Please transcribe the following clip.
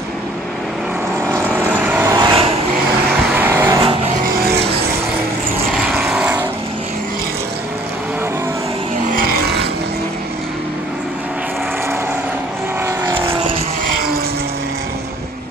(no speech)